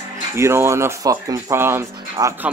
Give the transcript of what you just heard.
You don't want no fucking problems. I come.